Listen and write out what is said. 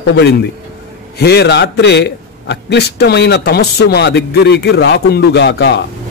చెప్పబడింది. హే రాత్రే, అక్లిష్టమైన తమస్సు మా దగ్గరికి రాకుండుగాక.